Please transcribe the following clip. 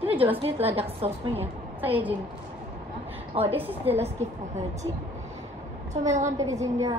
Ini jelas ni telah dark sauce punya. Saya jin. Oh, this is the last gift for her, cik. Comel kan packaging dia.